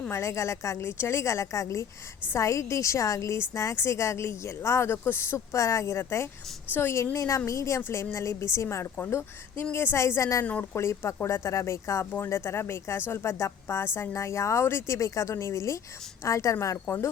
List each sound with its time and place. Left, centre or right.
0.1 s a woman's voice: left
10.4 s speech: centre
10.8 s a woman's voice: left
16.8 s a woman's voice: left